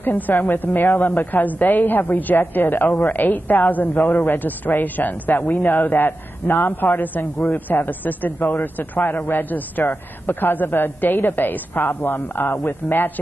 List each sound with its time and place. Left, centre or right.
0.0 s a woman's voice: left